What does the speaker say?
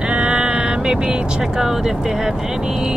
And maybe check out if they have any